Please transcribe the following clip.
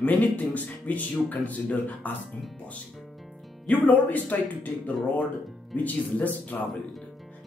Many things which you consider as impossible. You will always try to take the road which is less traveled.